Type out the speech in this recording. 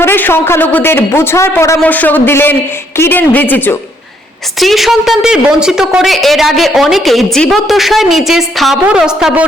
ধরে সংখ্যালঘুদের বুঝার পরামর্শ দিলেন কিরেন রিজিজু। স্ত্রী সন্তানদের বঞ্চিত করে এর আগে অনেকেই জীবদ্দশায় নিজের স্থাবর অস্থাবর।